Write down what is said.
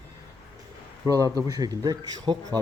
Buralarda bu şekilde çok fazla.